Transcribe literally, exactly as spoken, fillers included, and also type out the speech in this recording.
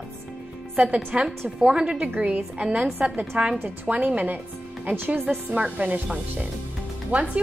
Set the temp to four hundred degrees and then set the time to twenty minutes and choose the Smart Finish function. Once you